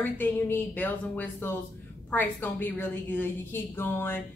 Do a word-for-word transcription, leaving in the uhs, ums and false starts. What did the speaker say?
Everything you need, bells and whistles, price gonna be really good. You keep going.